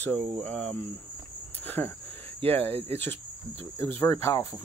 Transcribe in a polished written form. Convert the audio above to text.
So, yeah, it was very powerful.